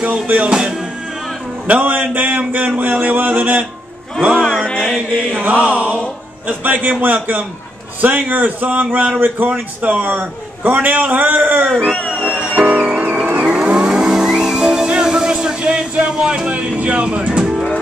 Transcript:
Old building, knowing damn good well he wasn't at Carnegie Hall. Let's make him welcome singer, songwriter, recording star, Cornell Hurd. Here for Mr. James M. White, ladies and gentlemen.